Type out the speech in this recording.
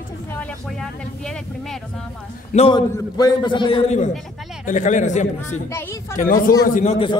Se vale apoyar del pie del primero, nada más. No, pueden empezar de ahí arriba. De la escalera. De la escalera siempre, sí. Que no suban, sino que solo.